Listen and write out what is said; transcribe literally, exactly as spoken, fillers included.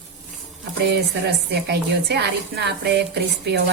આપણે સરસ શેકાઈ ગયો છે. આ રીતના આપણે ક્રિસ્પી.